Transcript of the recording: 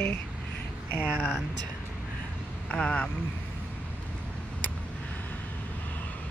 And